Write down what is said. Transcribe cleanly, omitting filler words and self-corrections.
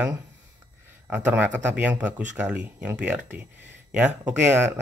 Yang aftermarket tapi yang bagus sekali, yang BRD ya. Oke.